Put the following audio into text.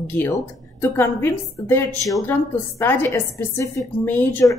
guilt to convince their children to study a specific major